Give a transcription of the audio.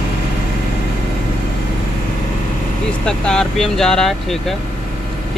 30 तक का RPM जा रहा है, ठीक है।